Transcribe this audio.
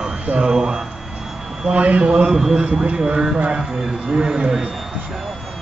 So the flight envelope of this particular aircraft is really amazing.